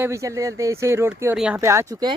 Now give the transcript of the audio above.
अभी चलते चलते ऐसे ही रोड के और यहाँ पे आ चुके हैं।